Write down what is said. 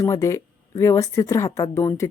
मध्ये व्यवस्थित राहतात 2 ते.